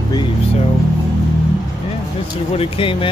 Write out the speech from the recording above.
Beef. So yeah, this is what it came out.